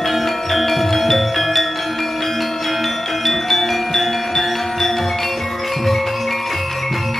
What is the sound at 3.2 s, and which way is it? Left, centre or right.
Music, centre.